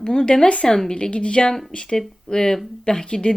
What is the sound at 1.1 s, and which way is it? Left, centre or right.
Speech, left.